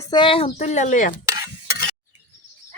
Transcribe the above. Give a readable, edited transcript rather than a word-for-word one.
এখন তুললা লইয়া।